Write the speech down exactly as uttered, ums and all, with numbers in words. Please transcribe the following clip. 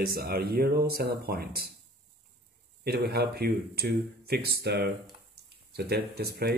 Is a yellow center point. It will help you to fix the, the display.